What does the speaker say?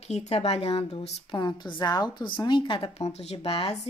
Aqui trabalhando os pontos altos, um em cada ponto de base.